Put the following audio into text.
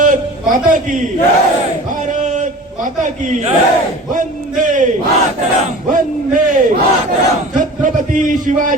माता की, भारत माता की, वंदे वंदे छत्रपती शिवाजी.